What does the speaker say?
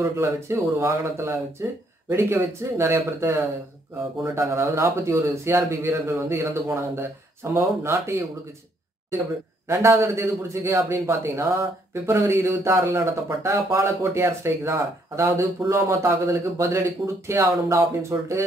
பொருட்களை வச்சு ஒரு வாகனத்துல வச்சு வெடிக்க வச்சு நிறைய பேர்த்த கொண்டுட்டாங்க. அதாவது 41 சிஆர்பி வீரர்கள் வந்து இறந்து போன அந்த சம்பவம் நாட்டையே உலுக்குச்சு. ரெண்டாவது இடத்து எது பிடிச்சிருக்கு அப்படின்னு பாத்தீங்கன்னா பிப்ரவரி 26 நடத்தப்பட்ட பாலக்கோட் ஏர் ஸ்ட்ரைக் தான். அதாவது புல்வாமா தாக்குதலுக்கு பதிலடி கொடுத்தே ஆகணும்டா அப்படின்னு சொல்லிட்டு.